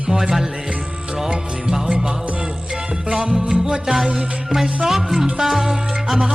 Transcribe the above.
คอยบรรเลงร้องเพลงเบาๆกล่อมหัวใจไม่ซบเศร้าอามา